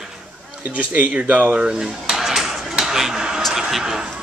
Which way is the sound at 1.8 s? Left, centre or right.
Centre.